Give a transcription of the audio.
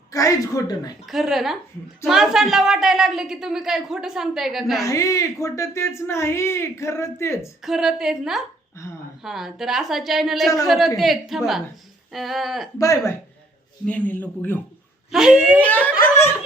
काहीच खोटं नाही. खरं ना? माणसांना वाटायला लागलं की तुम्ही काय खोटं सांगताय का काय? नाही, खोटं तेच नाही, खरं तेच. खरं तेच ना? हा. हा, तर असा चॅनल आहे. खरं चला, ओके. तेच. थांबा. बाय बाय, नेहमी नको घेऊ.